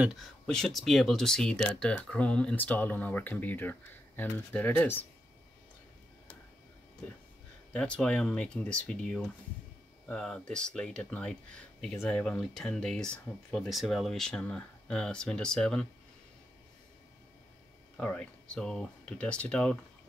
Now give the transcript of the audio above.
We should be able to see that Chrome installed on our computer, and there it is. That's why I'm making this video this late at night, because I have only 10 days for this evaluation, Windows 7. Alright, so to test it out,